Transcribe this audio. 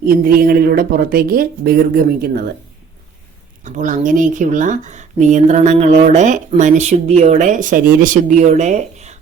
ഇന്ദ്രിയങ്ങളിലൂടെ പുറത്തേക്ക് ബഹിർഗമിക്കുന്നത്. അപ്പോൾ അങ്ങനെയൊക്കെയുള്ള നിയന്ത്രണങ്ങളോടെ, മനഃശുദ്ധിയോടെ, ശരീരശുദ്ധിയോടെ,